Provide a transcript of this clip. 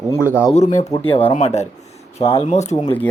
உங்களுக்கு அவருமே போட்டியாக வரமாட்டார். ஸோ ஆல்மோஸ்ட் உங்களுக்கு.